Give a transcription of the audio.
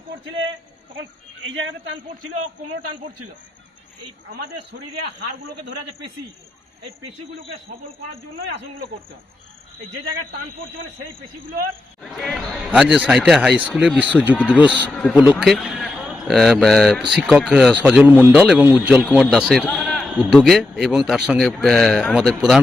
করছিলে তখন এই জায়গাতে টান পড়ছিল, কোমরে টান পড়ছিল। এই আমাদের শরীরে হাড়গুলোকে ধরে আছে পেশি, এই পেশিগুলোকে সবল করার জন্যই আসনগুলো করতে হয়। এই যে জায়গায় টান পড়ছে মানে সেই পেশিগুলোর। আজ সাঁইথিয়া হাই স্কুলে বিশ্ব যোগ দিবস উপলক্ষে শিক্ষক সজল মণ্ডল এবং উজ্জ্বল কুমার দাসের উদ্যোগে এবং তার সঙ্গে আমাদের প্রধান।